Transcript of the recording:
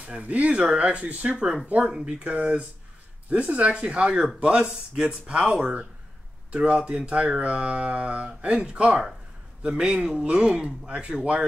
And these are actually super important because this is actually how your bus gets power throughout the entire car. The main loom actually wires.